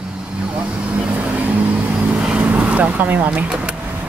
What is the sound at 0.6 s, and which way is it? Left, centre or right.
Vehicle, right.